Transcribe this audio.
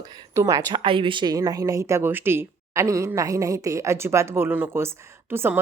तू माझ्या आईविषयी नाही नाही त्या गोष्टी आणि नाही नाही ते अजिबात बोलू नकोस. तू.